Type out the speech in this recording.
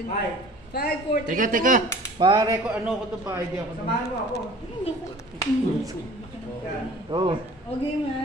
5. 5, 4, 3, Teka, teka. Pare ko, ano ko to, pa-ID ako to. Samahan mo ako. Yan. Oh. Okay, ma.